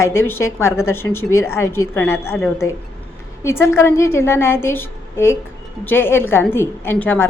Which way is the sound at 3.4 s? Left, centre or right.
Centre.